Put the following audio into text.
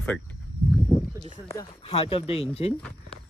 Perfect. So this is the heart of the engine.